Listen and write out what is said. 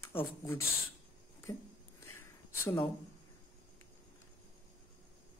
Of goods. Okay, so now.